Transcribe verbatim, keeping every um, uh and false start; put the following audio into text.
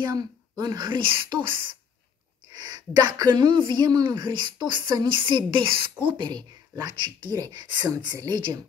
În Hristos. Dacă nu înviem în Hristos să ni se descopere la citire, să înțelegem.